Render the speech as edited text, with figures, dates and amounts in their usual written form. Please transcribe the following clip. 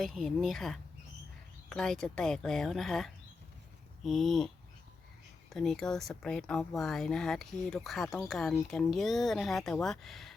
เห็นนี่ค่ะ ใกล้จะแตกแล้วนะคะ นี่ ตัวนี้ก็ Spread of Wine นะคะ ที่ลูกค้าต้องการกันเยอะนะคะ แต่ว่า